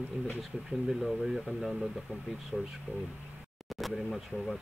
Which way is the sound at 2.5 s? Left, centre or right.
Centre.